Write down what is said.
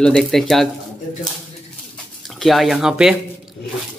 चलो देखते हैं क्या क्या यहाँ पे।